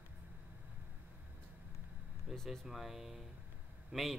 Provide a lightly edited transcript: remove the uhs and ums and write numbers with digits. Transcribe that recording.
This is my main.